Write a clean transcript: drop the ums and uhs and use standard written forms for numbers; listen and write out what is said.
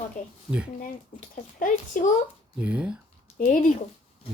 예. 근데 이렇게 다시 펼치고 예. 내리고.